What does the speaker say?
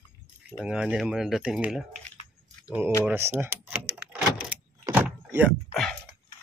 Langanin naman ang dating nila. Ang oras na. Yeah.